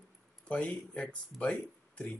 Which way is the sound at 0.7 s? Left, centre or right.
Centre.